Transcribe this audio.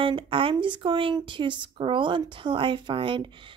And I'm just going to scroll until I find